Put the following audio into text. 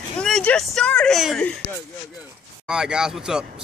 They just started! Go, go, go. All right, guys, what's up?